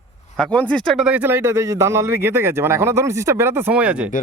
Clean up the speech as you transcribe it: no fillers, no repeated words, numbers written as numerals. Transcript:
হ্যাঁ, কোন সিস্টেমটা দেখেছিল? এইটা এই যে ধান অলরেডি গেঁথে গেছে, মানে এখনো ধরুন সিস্টেম বেরাতে সময় আছে।